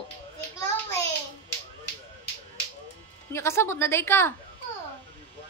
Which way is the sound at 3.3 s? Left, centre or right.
Centre.